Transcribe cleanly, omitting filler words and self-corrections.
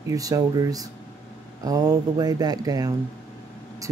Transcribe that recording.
Your shoulders all the way back down.